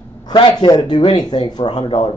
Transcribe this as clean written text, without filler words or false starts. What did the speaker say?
Crackhead would do anything for a $100